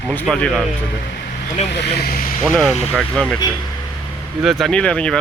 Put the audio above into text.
முனிசிபாலிட்டியில் ஆரம்பிச்சது. 1.75 kilometre. 1.75 kilometre. இதில் தண்ணியில் இறங்கி வேலை.